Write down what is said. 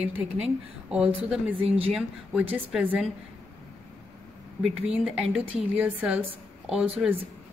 Thickening. Also the mesangium which is present between the endothelial cells also.